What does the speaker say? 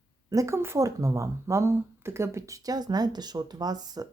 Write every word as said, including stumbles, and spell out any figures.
Некомфортно вам. Вам таке відчуття, знаєте, що от вас.